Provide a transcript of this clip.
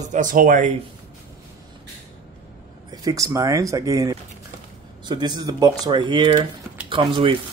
That's how I fix mine again. So this is the box right here. Comes with